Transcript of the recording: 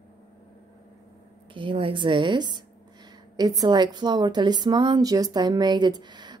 Okay, like this. It's like flower talisman, just I made it.